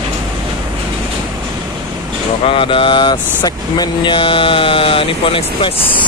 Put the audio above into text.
Belakang ada segmennya Nippon Express.